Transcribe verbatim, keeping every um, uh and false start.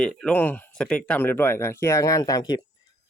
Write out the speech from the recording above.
ลงสเปกต่ำเรียบร้อยก็เคลียร์งานตามคลิป